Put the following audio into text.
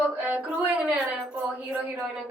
Crew എങ്ങനെയാണ് ഇപ്പോ hero heroine?